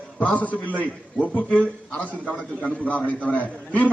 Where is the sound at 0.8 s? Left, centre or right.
Left.